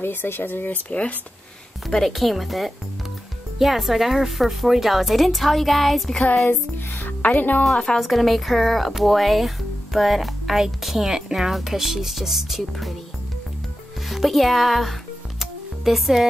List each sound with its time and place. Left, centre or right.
0.0 s speech: left
0.7 s speech: left
1.9 s a woman's voice: centre
6.4 s speech: left
7.7 s a woman's voice: centre
8.0 s a woman's voice: centre
14.0 s music: centre